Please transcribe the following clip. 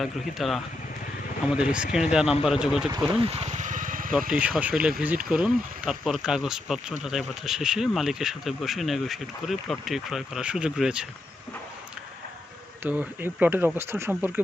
আগ্রহী তারা আমাদের স্ক্রিনে দেওয়া নাম্বারে যোগাযোগ করুন, প্লটটি সশরীরে ভিজিট করুন, তারপর কাগজপত্র যাচাই বাছাই শেষে মালিকের সাথে বসে নেগোশিয়েট করে প্লটটি ক্রয় করার সুযোগ রয়েছে। তো এই প্লটের অবস্থান সম্পর্কে।